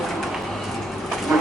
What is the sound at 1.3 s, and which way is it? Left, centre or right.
Dog, centre.